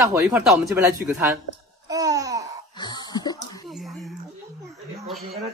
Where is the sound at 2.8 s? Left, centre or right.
Centre.